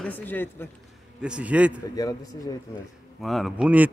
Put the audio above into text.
Desse jeito, né? Desse jeito? Peguei ela desse jeito mesmo. Mano, bonito.